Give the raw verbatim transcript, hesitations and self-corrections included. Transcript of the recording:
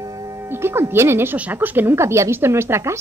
¿Y qué contienen esos sacos que nunca había visto en nuestra casa?